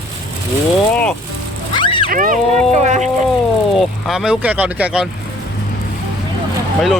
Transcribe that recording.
โอ้ โอ้ แม่อุ๊แกะก่อนแกะก่อน ไม่หลุด